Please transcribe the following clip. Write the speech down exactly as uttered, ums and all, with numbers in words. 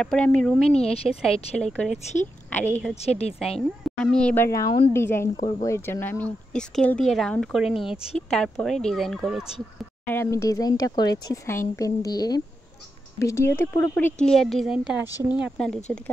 তারপরে আমি রুমে নিয়ে এসে সাইড সেলাই করেছি। আর এই হচ্ছে ডিজাইন। আমি এবার রাউন্ড ডিজাইন করব, এর জন্য আমি স্কেল দিয়ে রাউন্ড করে নিয়েছি, তারপরে ডিজাইন করেছি। আর আমি ডিজাইনটা করেছি সাইন পেন দিয়ে। ভিডিওতে পুরোপুরি ক্লিয়ার ডিজাইনটা আসেনি, আপনাদের যদি।